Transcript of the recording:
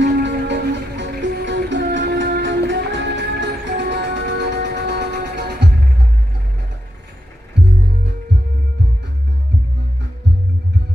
(no speech)